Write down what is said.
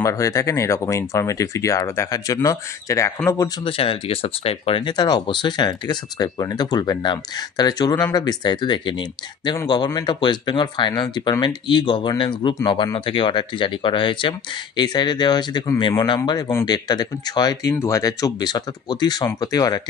হয়ে থাকেন এরকম ইনফরমেটিভ ভিডিও আরও দেখার জন্য যারা এখনও পর্যন্ত চ্যানেলটিকে সাবস্ক্রাইব করেননি, তারা অবশ্যই চ্যানেলটিকে সাবস্ক্রাইব করে নিতে ভুলবেন না। তাহলে চলুন আমরা বিস্তারিত দেখে নিই। দেখুন, Government of West Bengal Finance Department e-Governance Group Nabanna থেকে অর্ডারটি জারি করা হয়েছে। এই সাইডে দেওয়া হয়েছে দেখুন মেমো নাম্বার এবং ডেটটা দেখুন 6/3/2024, অর্থাৎ অতি সম্প্রতি অর্ডারটি।